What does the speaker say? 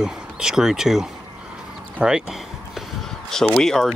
Screw to. All right, so we are